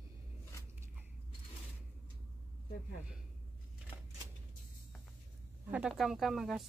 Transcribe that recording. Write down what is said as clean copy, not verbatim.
Hada kam kam.